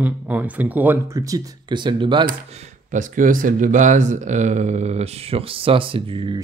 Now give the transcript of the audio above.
Il faut une couronne plus petite que celle de base, parce que celle de base, sur ça, c'est du